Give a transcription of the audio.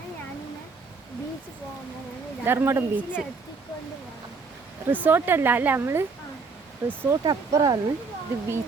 Dharmadam beach. റിസോർട്ടല്ല അല്ലേ? നമ്മൾ resort അപ്പുറമാണ്, ഇത്.